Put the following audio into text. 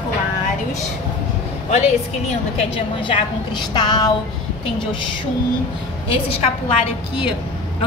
Escapulários. Olha esse que lindo, que é de Iemanjá com cristal, tem de Oxum. Esse escapulário aqui é o